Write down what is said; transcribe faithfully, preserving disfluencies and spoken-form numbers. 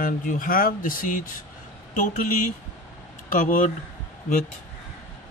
And you have the seats totally covered with.